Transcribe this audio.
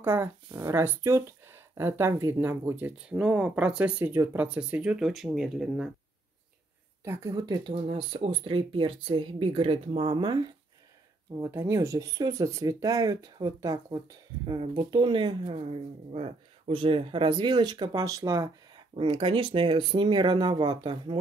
Растет, там видно будет. Но процесс идет очень медленно. Так, и вот это у нас острые перцы Big Red Mama. Вот они уже все зацветают. Вот так вот бутоны, уже развилочка пошла. Конечно, с ними рановато.